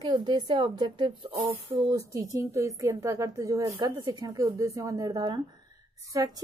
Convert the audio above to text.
के उद्देश्य, objectives of teaching, तो इसके अंतर्गत जो है गद्य शिक्षण के उद्देश्यों का निर्धारण। शैक्षिक।